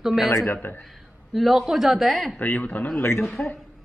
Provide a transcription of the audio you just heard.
तो मैं लग जाता है, लॉक हो जाता है। तो ये बताओ ना, लग जाता है।